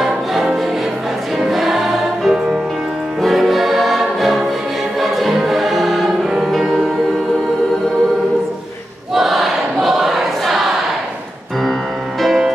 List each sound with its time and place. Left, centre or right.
0.0 s music: centre
9.1 s choir: centre
12.2 s music: centre